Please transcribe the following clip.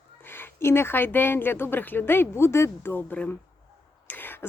І нехай день для добрих людей буде добрим.